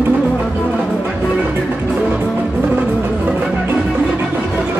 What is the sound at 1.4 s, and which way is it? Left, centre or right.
Music, right.